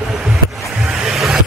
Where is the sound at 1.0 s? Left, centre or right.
Centre.